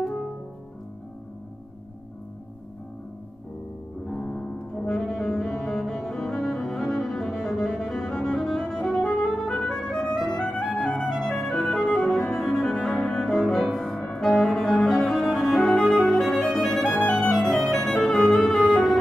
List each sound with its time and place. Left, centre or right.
0.0 s music: centre
4.2 s music: left
4.7 s music: centre